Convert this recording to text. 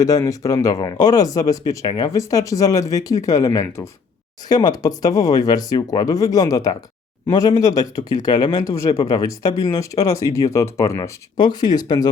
Wydajność prądową oraz zabezpieczenia wystarczy zaledwie kilka elementów. Schemat podstawowej wersji układu wygląda tak. Możemy dodać tu kilka elementów, żeby poprawić stabilność oraz idiotoodporność. Po chwili spędzonej